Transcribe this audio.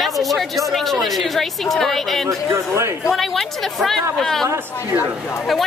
Messaged her just to make sure that she was racing tonight, and when I went to the front, I went